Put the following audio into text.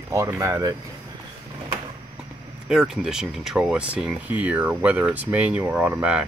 Automatic air conditioning control is seen here, whether it's manual or automatic.